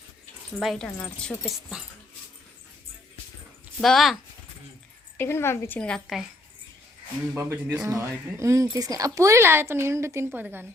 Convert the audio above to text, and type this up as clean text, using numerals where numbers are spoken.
బయట అన్నాడు, చూపిస్తా. బావా, టిఫిన్ పంపించింది అక్కాయ్. పంపించింది, తీసుకున్నావా ఇడ్లీ? తీసుకుని ఆ పూరి లాగుతా ఉండు, తినిపోదు కానీ.